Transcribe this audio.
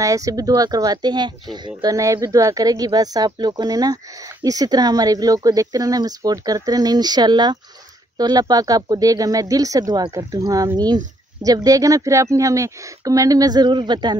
ऐसे भी दुआ करवाते हैं तो अनाया भी दुआ करेगी। बस आप लोगों ने ना इसी तरह हमारे व्लॉग को देखते रहना, हमें सपोर्ट करते रहना इंशाल्लाह। तो अल्लाह पाक आपको देगा, मैं दिल से दुआ करती हूँ, आमीन। जब देगा ना फिर आपने हमें कमेंट में ज़रूर बताना।